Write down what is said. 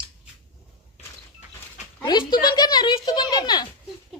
रुईश, तू पण कर ना. रुईश, तू पण कर ना.